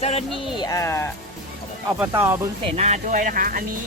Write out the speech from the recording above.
จ้าหน้าที่อบตบึงเสนาด้วยนะคะ อันนี้